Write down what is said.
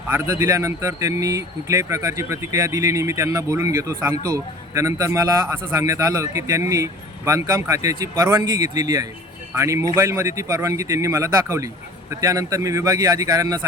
अर्ज दिल्यानंतर त्यांनी कुठल्याही प्रकारची प्रतिक्रिया दिली नाही. मी त्यांना बोलून घेतो, सांगतो. त्यानंतर मला असं सांगण्यात आलं की त्यांनी बांधकाम खात्याची परवानगी घेतलेली आहे आणि मोबाईलमध्ये ती परवानगी त्यांनी मला दाखवली. तर त्यानंतर मी विभागीय अधिकाऱ्यांना